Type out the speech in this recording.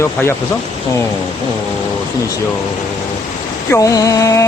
바위 앞에서. 신이시여. 뿅.